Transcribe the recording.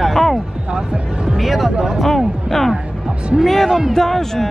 Oh. Meer dan dat. Oh, ja. Meer dan 1000.